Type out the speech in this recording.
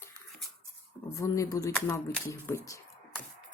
Вони будуть, мабуть, їх бити.